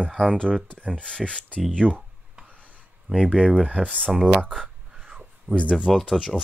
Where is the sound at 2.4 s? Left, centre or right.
Right.